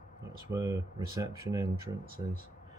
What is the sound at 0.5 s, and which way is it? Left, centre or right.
Speech, centre.